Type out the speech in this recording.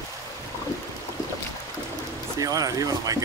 Sì, ora arrivano, ma i